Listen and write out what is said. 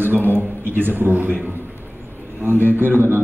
Igeze kuri uru rwego. Mwongeye kwirwana.